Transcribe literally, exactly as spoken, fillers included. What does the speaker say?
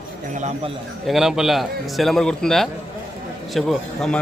ఎంగలాంపల్ల. ఎంగనాంపల్ల. Cell number గుర్తుందా? చెప్పు. తొంభై.